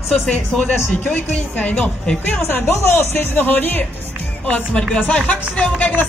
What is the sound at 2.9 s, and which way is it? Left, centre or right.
Speech, left.